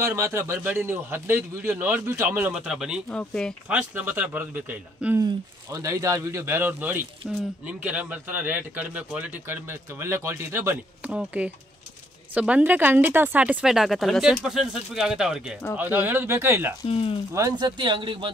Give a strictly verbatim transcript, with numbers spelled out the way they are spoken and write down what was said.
ಮಾತ್ರ ಬರಬೇಡಿ ನೀವು. ಹದಿನೈದು ವಿಡಿಯೋ ನೋಡ್ಬಿಟ್ಟು ಆಮೇಲೆ ನಮ್ಮ ಹತ್ರ ಬನ್ನಿ. ಓಕೆ. ಫಸ್ಟ್ ನಮ್ಮ ಹತ್ರ ಬರೋದು ಬೇಕಾ ಇಲ್ಲ. ಹ್ಮ್ ಒಂದ್ ಐದಾರು ವಿಡಿಯೋ ಬೇರೆಯವ್ರದ್ದು ನೋಡಿ, ನಿಮ್ಗೆ ನಮ್ಮ ಹತ್ರ ರೇಟ್ ಕಡಿಮೆ, ಕ್ವಾಲಿಟಿ ಕಡಿಮೆ, ಒಳ್ಳೆ ಕ್ವಾಲಿಟಿ ಇದ್ರೆ ಬನ್ನಿ. ಓಕೆ, ಸೊ ಬಂದ್ರೆ ಖಂಡಿತ satisfied ಆಗತ್ತಲ್ವಾ sir? Hundred percent satisfy ಆಗುತ್ತೆ ಅವ್ರಿಗೆ. ನಾವು ಹೇಳೋದು ಬೇಕಾ ಇಲ್ಲ. ಹ್ಮ್ ಒಂದ್ಸತಿ ಅಂಗಡಿಗೆ ಬಂದು.